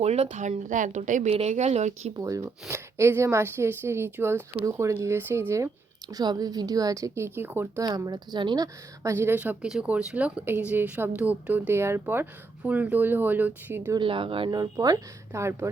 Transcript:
পড়লো, ঠান্ডাটা এতটাই বেড়ে গেল আর কি বলবো। এই যে মাসি এসে রিচুয়াল শুরু করে দিয়েছে, এই যে সবই ভিডিও আছে, কী কী করতে হয় আমরা তো জানি না, মাসিরাই সব কিছু করছিলো। এই যে সব ধূপ টুপ দেওয়ার পর ফুল টুল হলুদ সিঁদুর লাগানোর পর তারপরে।